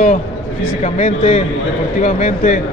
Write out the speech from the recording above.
Físicamente, deportivamente.